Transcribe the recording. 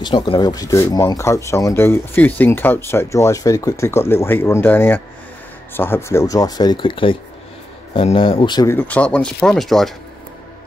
It's not going to be able to do it in one coat, so I'm going to do a few thin coats so it dries fairly quickly. Got a little heater on down here, so hopefully it'll dry fairly quickly, and we'll see what it looks like once the primer's dried.